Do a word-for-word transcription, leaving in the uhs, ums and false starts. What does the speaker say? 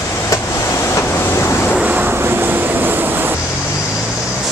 (no speech)